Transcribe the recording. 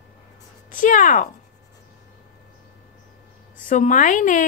Ciao. So my name.